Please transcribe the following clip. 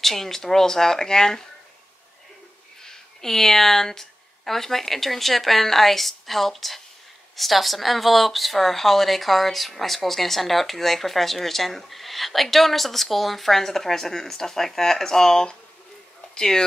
Change the rolls out again. And I went to my internship and I helped stuff some envelopes for holiday cards my school's going to send out to like professors and like donors of the school and friends of the president and stuff like that. Is all due.